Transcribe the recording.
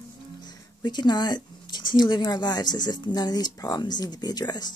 We cannot continue living our lives as if none of these problems need to be addressed.